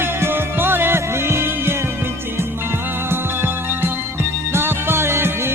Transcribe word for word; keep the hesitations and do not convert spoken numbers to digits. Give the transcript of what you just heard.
ကိုပေါ်တဲ့မင်းရဲ့ဝင်ကျင်မှာလာပါတဲ့မင်း။